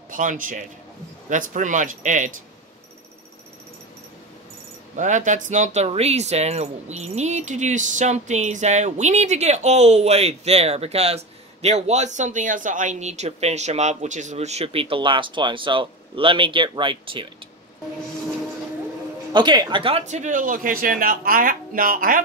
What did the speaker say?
Punch it. That's pretty much it. But that's not the reason. We need to do something that we need to get all the way there, because there was something else that I need to finish him up, which should be the last one. So let me get right to it. Okay, I got to the location. Now I have